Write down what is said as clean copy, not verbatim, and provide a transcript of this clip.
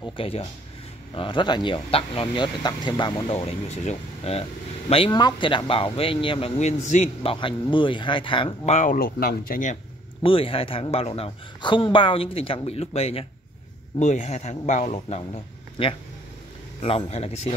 Ok chưa? Đó, rất là nhiều, tặng lon nhớt, tặng thêm 3 món đồ để anh em sử dụng. Đó. Máy móc thì đảm bảo với anh em là nguyên zin, bảo hành 12 tháng bao lột nòng cho anh em. 12 tháng bao lột nòng, không bao những cái tình trạng bị lúp bê nhá. 12 tháng bao lột nòng thôi nhá. Lòng hay là cái xi.